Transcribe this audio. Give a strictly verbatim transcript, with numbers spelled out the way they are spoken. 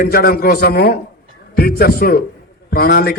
పెంచడం కోసము టీచర్స్ ప్రణాళిక.